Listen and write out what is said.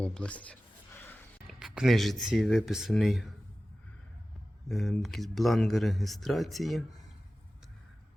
Область. В книжці виписаний якийсь бланк реєстрації.